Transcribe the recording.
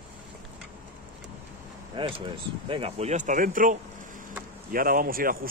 Eso es. Venga, pues ya está dentro. Y ahora vamos a ir ajustando.